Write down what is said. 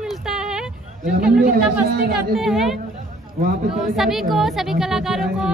मिलता है क्योंकि हम लोग इतना मस्ती करते हैं। तो सभी को, सभी कलाकारों को।